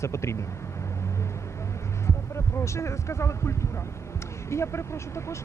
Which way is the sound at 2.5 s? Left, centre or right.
Left.